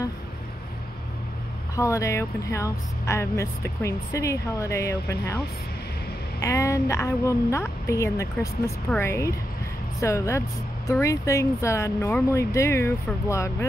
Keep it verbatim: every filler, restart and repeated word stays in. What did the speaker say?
Holiday open house. I missed the Queen City holiday open house, and I will not be in the Christmas parade. So that's three things that I normally do for Vlogmas.